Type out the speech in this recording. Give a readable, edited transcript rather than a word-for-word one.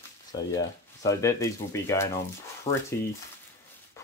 So yeah, so these will be going on pretty